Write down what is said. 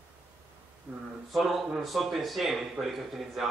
Sono un sottoinsieme di quelli che utilizziamo.